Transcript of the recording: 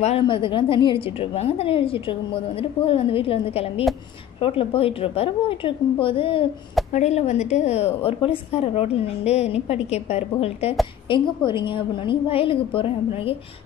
வாழை மரத்துக்கெல்லாம் தண்ணி அடிச்சிட்டு இருப்பாங்க. தண்ணி அடிச்சிட்டு இருக்கும்போது வந்துட்டு புகழ் வந்து வீட்டில் இருந்து கிளம்பி ரோட்டில் போயிட்டுருப்பார். போயிட்டுருக்கும்போது இடையில வந்துட்டு ஒரு போலீஸ்காரர் ரோட்டில் நின்று நிப்பாட்டி கேட்பார் புகழ்கிட்ட, எங்கே போகிறீங்க அப்படின்னோடனே வயலுக்கு போகிறேன் அப்படின்னோடனே.